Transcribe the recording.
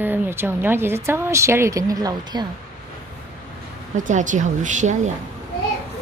Nhà chồng nhỏ gì cho xe liều cho nên lâu thế à? Bây giờ chỉ hậu xe liền.